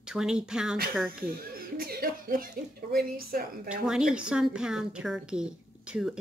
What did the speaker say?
20-pound turkey. 20-something pound. 20-some pound turkey to